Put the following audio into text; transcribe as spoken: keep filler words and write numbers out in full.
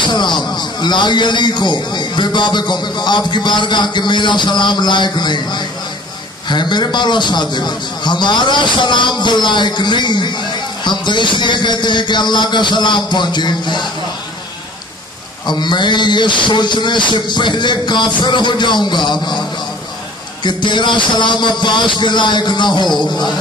सलाम ला यलीको बिबाबिकुम, आपकी बारगाह के मेरा सलाम लायक नहीं है। मेरे मौला सादिक, हमारा सलाम तो लायक नहीं, हम तो इसलिए कहते हैं कि अल्लाह का सलाम पहुंचे। अब मैं ये सोचने से पहले काफिर हो जाऊंगा कि तेरा सलाम अब्बास के लायक ना हो।